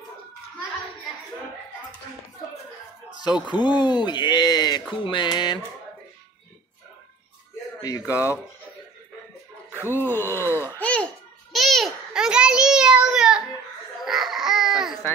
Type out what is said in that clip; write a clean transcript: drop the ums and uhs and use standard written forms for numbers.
So cool, yeah, cool man. Here you go. Cool. Hey, angalia huyo. Asante sana.